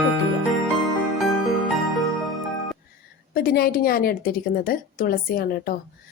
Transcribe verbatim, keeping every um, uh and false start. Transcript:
Support ചെയ്യുക. അപ്പോൾ ഇതിനായിട്ട് ഞാൻ എടുത്തിരിക്കുന്നത് തുളസിയാണ് കേട്ടോ.